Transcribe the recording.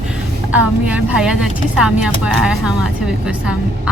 আমি আর ভাইয়া যাচ্ছি, সামি আপু আর আরহাম আছে, because.